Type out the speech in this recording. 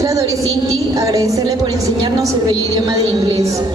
Doris Inti, agradecerle por enseñarnos el bello idioma del inglés.